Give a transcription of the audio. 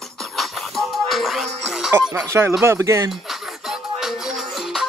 Oh, not Shia LaBeouf again.